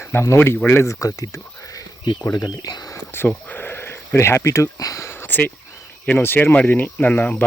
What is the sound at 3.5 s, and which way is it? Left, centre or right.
Speech, left.